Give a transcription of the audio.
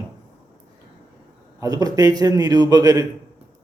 അത് പ്രത്യേകിച്ച് നിരൂപകർ.